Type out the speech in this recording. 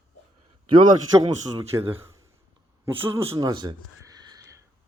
Diyorlar ki çok mutsuz bu kedi. Mutsuz musun lan sen?